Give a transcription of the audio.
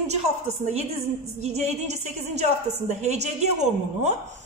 Haftasında, 7. 8. haftasında HCG hormonu.